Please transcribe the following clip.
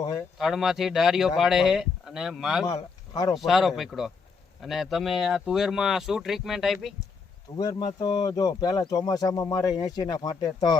થડમાંથી ડાળીઓ પાડે છે અને માલ સારો સારો પકડો. અને તમે આ તુવેરમાં શું ટ્રીટમેન્ટ આપી? તુવેરમાં તો જો પહેલા ચોમાસામાં મારે 80ના ફાંટે તલ.